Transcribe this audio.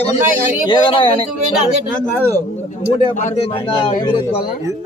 ఏదైనా కానీ. కాదు, మూడే పడితే.